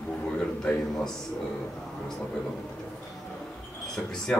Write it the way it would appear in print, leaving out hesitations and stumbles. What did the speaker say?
Buvo ir dainos, kurios labai labai patiko. Tiesiog visiem.